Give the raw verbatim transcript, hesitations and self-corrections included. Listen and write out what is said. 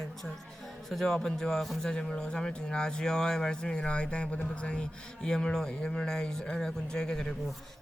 소제와 번제와 감사제물로 삼을지니라. 주 여호와의 말씀이니라. 이 땅의 모든 백성이 이 예물로 예물을 이스라엘의 군주에게 드리고.